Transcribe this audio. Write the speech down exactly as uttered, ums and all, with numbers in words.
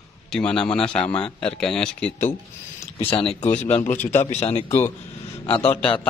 Di mana-mana sama, harganya segitu. Bisa nego sembilan puluh juta, bisa nego atau data.